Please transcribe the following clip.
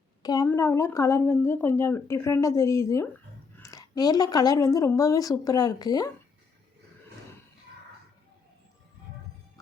கேமராவில் கலர் வந்து கொஞ்சம் டிஃப்ரெண்ட்டாக தெரியுது. நேரில் கலர் வந்து ரொம்பவே சூப்பராக இருக்குது.